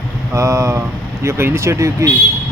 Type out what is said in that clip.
ఈ యొక్క ఇనిషియేటివ్కి.